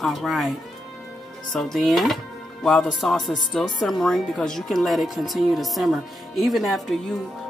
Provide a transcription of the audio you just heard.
All right, so then while the sauce is still simmering, because you can let it continue to simmer even after you